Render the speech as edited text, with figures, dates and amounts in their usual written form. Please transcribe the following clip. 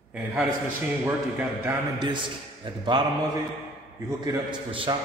And how this machine works, you got a diamond disc at the bottom of it. You hook it up to a shop